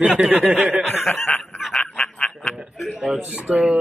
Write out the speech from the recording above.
Just.